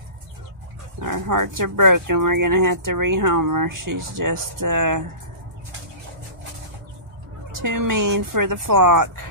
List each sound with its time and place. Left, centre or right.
1.0 s speech: right
7.6 s speech: right